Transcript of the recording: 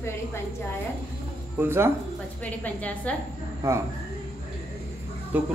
पेड़ी पंचायत। कौन सा? पचपेड़ी पंचायत सर। हाँ, तो।